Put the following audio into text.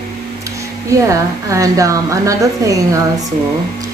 Yeah, and another thing also,